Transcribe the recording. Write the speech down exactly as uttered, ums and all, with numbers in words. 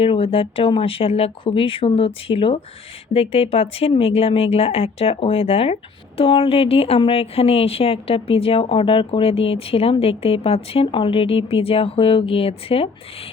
ওয়েদারটাও মাশাআল্লাহ খুবই সুন্দর ছিল। দেখতেই পাচ্ছেন মেঘলা মেঘলা একটা ওয়েদার। তো অলরেডি আমরা এখানে এসে একটা পিৎজা অর্ডার করে দিয়েছিলাম, দেখতেই পাচ্ছেন অলরেডি পিৎজা হয়েও গিয়েছে।